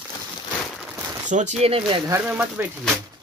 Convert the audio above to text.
सोचिए नहीं भैया, घर में मत बैठिए।